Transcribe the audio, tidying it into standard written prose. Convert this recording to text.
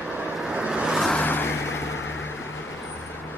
(no speech)